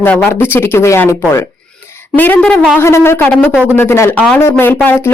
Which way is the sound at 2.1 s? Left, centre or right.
Left.